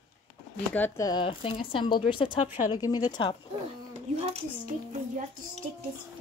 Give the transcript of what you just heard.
We got the thing assembled. Where's the top, Shiloh? Give me the top. You have to stick this.